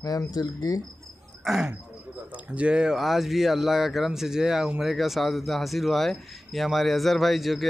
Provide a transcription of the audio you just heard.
Ma'am तुर्की जो है आज भी अल्लाह का करम से जो है उम्रे का साथ हासिल हुआ है। ये हमारे अज़हर भाई जो कि।